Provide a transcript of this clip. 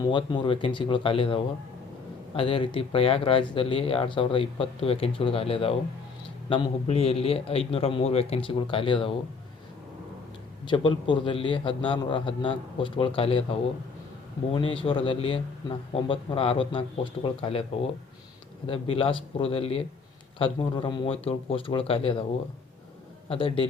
33 ವೇಕೆನ್ಸಿಗಳು ಖಾಲಿ ಅದಾವು. ಅದೇ ರೀತಿ ಪ್ರಯಾಗ್ರಾಜ್ದಲ್ಲಿ 2020 ವೇಕೆನ್ಸಿಗಳು ಖಾಲಿ ಅದಾವು. ನಮ್ಮ ಹುಬ್ಬಳ್ಳಿಯಲ್ಲಿ 503 ವೇಕೆನ್ಸಿಗಳು ಖಾಲಿ ಅದಾವು. ಜಬಲ್ಪುರದಲ್ಲಿ 1614 ಪೋಸ್ಟ್ಗಳು ಖಾಲಿ ಅದಾವು. ಭುವನೇಶ್ವರದಲ್ಲಿ 964 ಪೋಸ್ಟ್ಗಳು ಖಾಲಿ ಅದಾವು. ಅದೇ ಬಿಲಾಸ್ಪುರದಲ್ಲಿ 1337 ಪೋಸ್ಟ್ಗಳು ಖಾಲಿ ಅದಾವು. ಅದೇ.